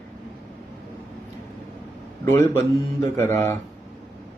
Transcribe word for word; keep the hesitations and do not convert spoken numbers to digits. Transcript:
डोळे बंद करा.